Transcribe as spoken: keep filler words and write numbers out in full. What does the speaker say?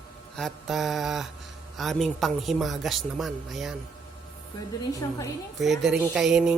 At ah, aming panghimagas naman. Ayan. Pwede rin siyang kainin. Pwede rin kainin.